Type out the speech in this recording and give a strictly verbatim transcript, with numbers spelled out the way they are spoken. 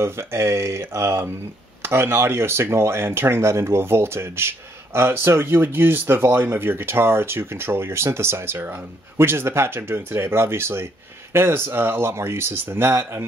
Of a um, an audio signal and turning that into a voltage. Uh, so you would use the volume of your guitar to control your synthesizer, um, which is the patch I'm doing today, but obviously it has uh, a lot more uses than that. And